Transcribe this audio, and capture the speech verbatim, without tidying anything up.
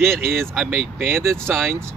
Did is I made bandit signs.